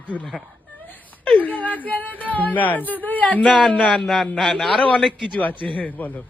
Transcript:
না। না না না না না না, আরো অনেক কিছু আছে, বলো।